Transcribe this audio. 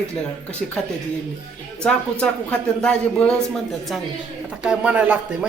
बघितलं का कशी खाते ती? चाकू चाकू खाते आणि दाजी बळच म्हणतात चांगले. आता काय म्हणायला लागतंय.